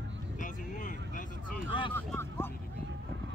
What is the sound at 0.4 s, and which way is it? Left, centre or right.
Vehicle, left.